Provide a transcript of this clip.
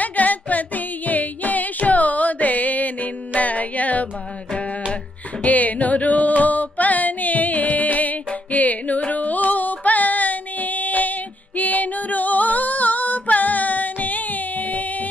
ಜಗತ್ಪತಿಯೇ ಯಶೋದೆ ನಿನ್ನಯ ಮಗ. ಏನು ರೂಪನೇ, ಏನು ರೂಪನೇ, ಏನು ರೂಪನೇ.